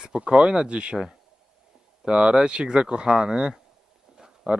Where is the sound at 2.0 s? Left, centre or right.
Right.